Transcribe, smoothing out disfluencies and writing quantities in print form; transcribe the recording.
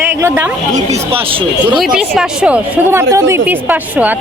এগুলোর দাম? 2 piece 500। 2 piece 500, শুধুমাত্র 2 পিস 500।